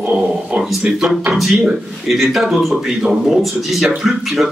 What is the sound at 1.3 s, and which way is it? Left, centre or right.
Speech, centre.